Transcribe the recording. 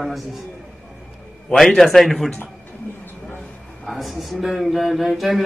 Sisi. Waita saini futi? Asisi, ndaitaimira.